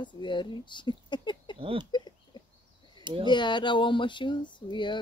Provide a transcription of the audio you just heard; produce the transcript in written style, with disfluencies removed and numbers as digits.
We are rich. Huh? We are. They are our machines. We are.